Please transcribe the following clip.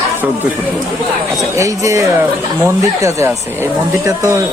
1400। আচ্ছা, এই যে মন্দিরটা যে আছে, এই মন্দিরটা তো